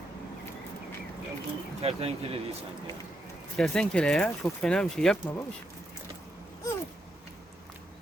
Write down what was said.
Ya bu kertenkele değil sanki ya. Kertenkele ya. Çok fena bir şey. Yapma babuş.